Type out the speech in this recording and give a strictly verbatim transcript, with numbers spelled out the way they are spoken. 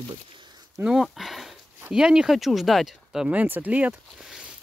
Но я не хочу ждать там двадцать лет.